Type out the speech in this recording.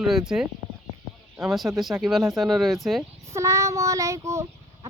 রয়েছে, আমার সাথে সাকিব আল হাসানও রয়েছে। আসসালামু আলাইকুম।